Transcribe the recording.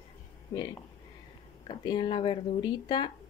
Miren, acá tienen la verdurita.